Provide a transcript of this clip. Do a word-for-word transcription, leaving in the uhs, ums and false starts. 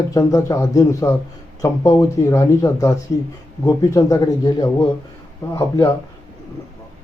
चंदाच्या आज्ञेनुसार चंपावती राणीच्या दासी गोपीचंदाकडे गेल्या व आपल्या.